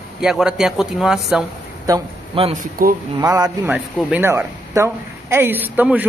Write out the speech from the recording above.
E agora tem a continuação. Então, mano, ficou malado demais, ficou bem da hora. Então, é isso, tamo junto.